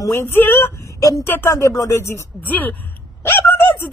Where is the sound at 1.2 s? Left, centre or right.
Left.